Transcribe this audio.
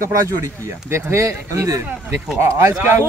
कपड़ा चोरी किया। देखिए, समझे? देखो। आज क्या?